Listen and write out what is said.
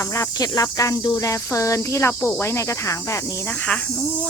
สำหรับเคล็ดลับการดูแลเฟิร์นที่เราปลูกไว้ในกระถางแบบนี้นะคะนู่น